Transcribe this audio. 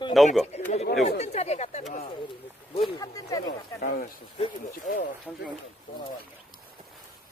나온 거. 요거. 같은 자리에 갖다 놓으세요. 같은 자리에 갖다 놓으세요. 잠시만요.